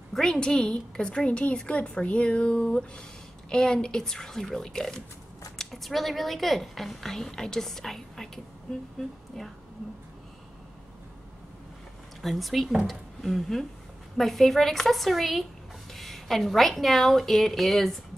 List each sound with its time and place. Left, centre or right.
0.1 s a woman's voice: centre
12.2 s a woman's voice: centre